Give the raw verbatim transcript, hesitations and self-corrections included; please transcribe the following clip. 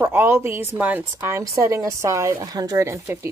For all these months, I'm setting aside a hundred and fifty.